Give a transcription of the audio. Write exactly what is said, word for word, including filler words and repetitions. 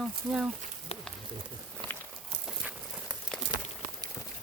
ยาว